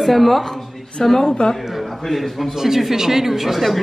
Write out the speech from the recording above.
Ça mord? Ça mord ou pas? Si tu le fais chier, il ouvre juste la bouche.